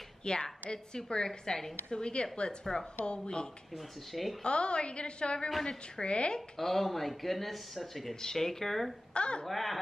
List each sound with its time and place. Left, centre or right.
0.2 s a woman's voice: left
2.6 s speech: centre
3.1 s a woman's voice: left
3.7 s speech: centre
4.4 s a woman's voice: left
5.6 s a woman's voice: centre
6.0 s a woman's voice: left
6.6 s speech: centre
8.2 s speech: centre
9.1 s a woman's voice: left
9.5 s speech: centre